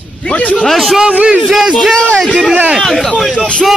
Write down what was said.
А что вы здесь делаете, блядь? Что?